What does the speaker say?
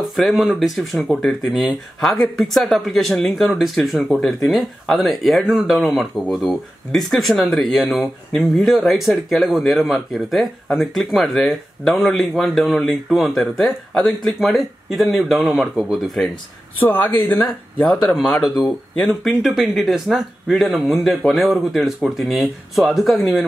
Frame ಅನ್ನು description ಕೊಟ್ಟಿರ್ತೀನಿ, ಹಾಗೆ PicsArt application link ಅನ್ನು ಡಿಸ್ಕ್ರಿಪ್ಷನ್ ಕೊಟ್ಟಿರ್ತೀನಿ. ಅದನ್ನ ಎರಡನ್ನೂ ಡೌನ್ಲೋಡ್ ಮಾಡ್ಕೋಬಹುದು. ಡಿಸ್ಕ್ರಿಪ್ಷನ್ ಅಂದ್ರೆ ಏನು, ನಿಮ್ video right side ಕೆಳಗೆ ಒಂದು ಏರೋ ಮಾರ್ಕ್ ಇರುತ್ತೆ, ಅದನ್ನ ಕ್ಲಿಕ್ ಮಾಡಿದ್ರೆ download link 1, download link 2 ಅಂತ ಇರುತ್ತೆ. ಅದನ್ನ ಕ್ಲಿಕ್ ಮಾಡಿ ಇದನ್ನ ನೀವು ಡೌನ್ಲೋಡ್ ಮಾಡ್ಕೋಬಹುದು ಫ್ರೆಂಡ್ಸ್. ಸೊ ಹಾಗೆ ಇದನ್ನ ಯಾವ ತರ ಮಾಡೋದು ಏನು pin to pin details ನ ವಿಡಿಯೋನ ಮುಂದೆ ಕೊನೆವರೆಗೂ ತಿಳಿಸ್ಕೊಡ್ತೀನಿ. ಸೊ ಅದಕ್ಕಾಗಿ ನೀವೇನು